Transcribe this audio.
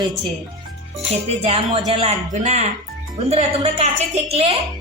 হয়েছে, খেতে যা মজা লাগবে না বন্ধুরা, তোমরা কাছে থাকলে।